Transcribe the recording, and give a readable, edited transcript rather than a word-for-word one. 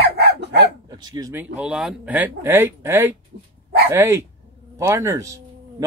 Oh, excuse me. Hold on. Hey, hey, hey, hey, partners.